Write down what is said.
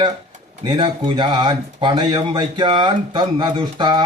നിനക്കു ഞാൻ പണയം വയ്ക്കാൻ തന്ന ദുഷ്ട.